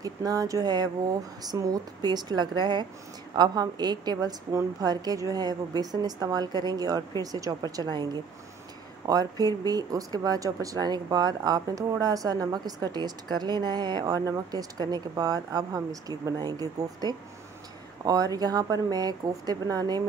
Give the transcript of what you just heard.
कितना जो है वो स्मूथ पेस्ट लग रहा है। अब हम 1 टेबल स्पून भर के जो है वो बेसन इस्तेमाल करेंगे और फिर से चॉपर चलाएंगे। और फिर भी उसके बाद चॉपर चलाने के बाद आपने थोड़ा सा नमक इसका टेस्ट कर लेना है और नमक टेस्ट करने के बाद अब हम इसकी बनाएंगे कोफ्ते। और यहाँ पर मैं कोफ्ते बनाने में।